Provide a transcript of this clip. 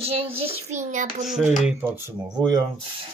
Czyli podsumowując,